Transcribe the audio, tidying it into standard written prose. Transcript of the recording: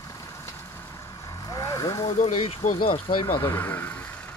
Nemoj dole ići, ko zna šta ima dole.